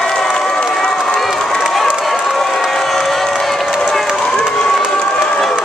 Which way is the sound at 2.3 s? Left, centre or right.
Centre.